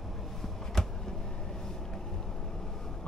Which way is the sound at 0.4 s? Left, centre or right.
Centre.